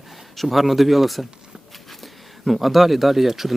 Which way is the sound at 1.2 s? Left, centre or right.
Centre.